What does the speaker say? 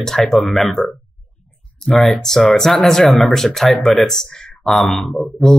Type of member. All right, so it's not necessarily a membership type, but it's we'll